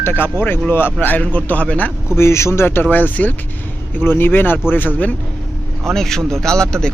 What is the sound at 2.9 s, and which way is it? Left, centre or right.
Speech, left.